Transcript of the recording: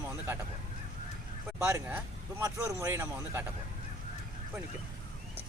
வந்து காட்ட போகிறோம். இப்போ பாருங்கள், இப்போ மற்றொரு முறையை நம்ம வந்து காட்ட போகிறோம். இப்போ நிற்கிறோம்.